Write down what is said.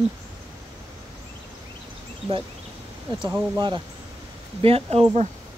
But it's a whole lot of bent over.